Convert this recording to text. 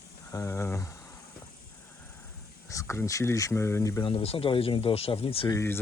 Skręciliśmy niby na Nowy Sącz, ale jedziemy do Szczawnicy i